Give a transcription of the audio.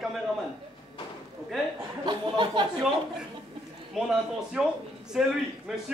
Caméraman. Ok? Donc mon intention, c'est lui, monsieur.